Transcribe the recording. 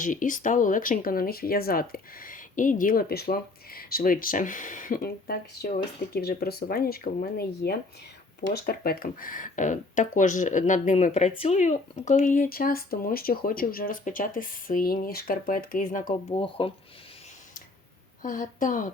І стало легшенько на них в'язати. І діло пішло швидше. Так що ось такі вже просуваннячка в мене є по шкарпеткам. Також над ними працюю, коли є час, тому що хочу вже розпочати сині шкарпетки із Накобохо. Так.